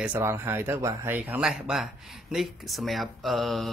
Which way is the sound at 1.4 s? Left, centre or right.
Centre.